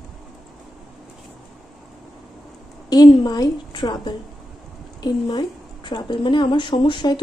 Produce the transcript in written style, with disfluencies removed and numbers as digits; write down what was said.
In my trouble, in my trouble মানে আমার সমস্যায়।